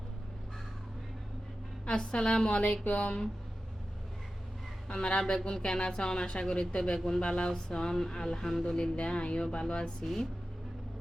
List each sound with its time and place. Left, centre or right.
2.0 s speech: centre
4.9 s speech: left
7.2 s speech: left
10.0 s speech: centre